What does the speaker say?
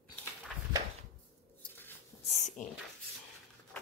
Let's see.